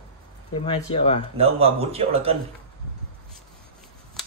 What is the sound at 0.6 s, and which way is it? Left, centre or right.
Speech, centre.